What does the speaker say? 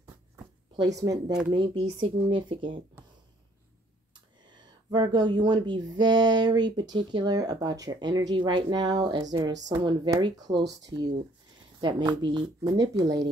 Placement that may be significant. Virgo, you want to be very particular about your energy right now, as there is someone very close to you that may be manipulating.